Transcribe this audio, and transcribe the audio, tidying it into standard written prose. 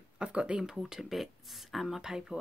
I've got the important bits and my paperwork.